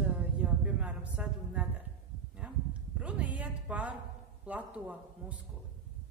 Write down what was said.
Ja, piemēram, sedli neder. Ja? Runa iet par plato muskuli.